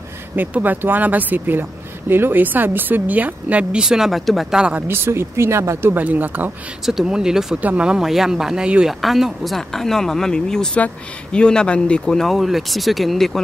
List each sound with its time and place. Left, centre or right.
0.4 s speech: right
3.8 s speech: centre
4.6 s speech: centre
4.8 s speech: right
6.0 s speech: right
6.9 s speech: centre
9.0 s speech: centre